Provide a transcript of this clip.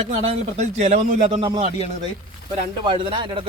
നടാൻ പ്രത്യേകിച്ച് ചിലവൊന്നും ഇല്ലാത്തതുകൊണ്ട് നമ്മൾ നടിയാണ്. ഇത് ഇപ്പോൾ രണ്ട് വഴുതന, അതിന്റെ ഇടയ്ക്ക്.